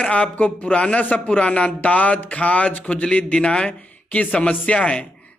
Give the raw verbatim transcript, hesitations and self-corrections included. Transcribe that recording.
आपको पुराना सा पुराना दाद, खाज, खुजली, दिनाय की समस्या है।